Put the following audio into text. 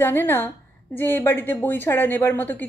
জানে না যে এ বাড়িতে বই ছাড়া নেবার মতো।